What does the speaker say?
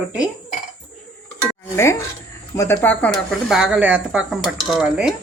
ఒకటి అండి, ముద్దపాకం రాకూడదు, బాగా లేత పాకం పట్టుకోవాలి.